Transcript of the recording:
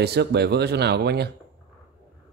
Xước bể vỡ chỗ nào các bác nhé.